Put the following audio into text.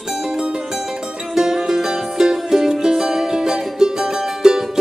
(no speech)